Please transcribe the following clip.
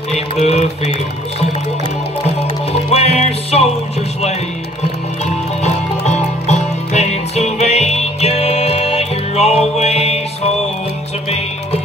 In the fields where soldiers lay, Pennsylvania, you're always home to me.